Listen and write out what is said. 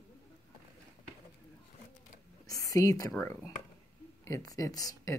See-through. It's